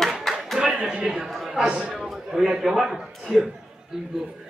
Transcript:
Tebali nakide. Oyajja wano. Sio.